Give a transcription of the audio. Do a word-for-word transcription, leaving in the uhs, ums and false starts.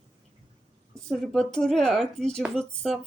Sărbătoarea activității.